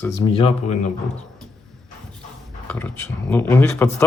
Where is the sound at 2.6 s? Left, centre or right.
Centre.